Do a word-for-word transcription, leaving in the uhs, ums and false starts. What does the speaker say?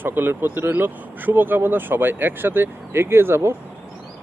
সকলের প্রতি রইল শুভকামনা, সবাই একসাথে এগিয়ে যাব।